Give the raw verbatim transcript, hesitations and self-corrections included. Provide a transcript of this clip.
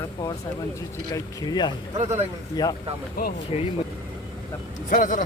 शरद पवार साहेबांची जी काही खेळी आहे, या खेळीमध्ये.